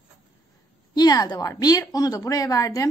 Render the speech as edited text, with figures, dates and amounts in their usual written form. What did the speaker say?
Yine elde var 1. Onu da buraya verdim.